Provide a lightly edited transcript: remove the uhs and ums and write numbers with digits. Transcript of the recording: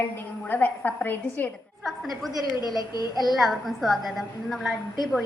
വെൽഡിങ്ങും കൂടെ സെപ്പറേറ്റ് ചെയ്തിട്ട്. ഫ്ലക്സിന്റെ പുതിയൊരു വീഡിയോയിലേക്ക് എല്ലാവർക്കും സ്വാഗതം. ഇന്ന് നമ്മൾ അടിപൊളി.